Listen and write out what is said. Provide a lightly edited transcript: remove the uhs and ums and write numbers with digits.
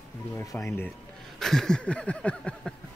Where do I find it?